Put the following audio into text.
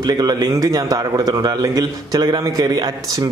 ഗ്രൂപ്പിലേക്കുള്ള link ഞാൻ താഴെ കൊടുത്തിട്ടുണ്ട്. അല്ലെങ്കിൽ ടെലഗ്രാമിൽ കയറി